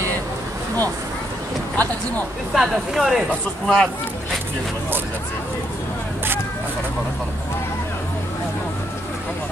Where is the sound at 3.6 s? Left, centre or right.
Centre.